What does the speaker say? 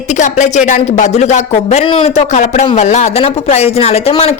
నెత్తికి అప్లై చేయడానికి బదులుగా కొబ్బరి నూనెతో కలపడం వల్ల అదనపు ప్రయోజనాలు అయితే మనకి.